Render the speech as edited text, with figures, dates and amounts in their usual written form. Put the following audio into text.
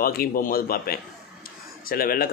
Walking போகும்போது பார்ப்பேன். சில வெள்ளை.